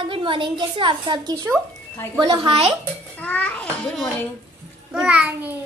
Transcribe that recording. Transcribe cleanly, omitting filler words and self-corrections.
Good morning, कैसे हो आप सब? किशु बोलो हाय। Good morning.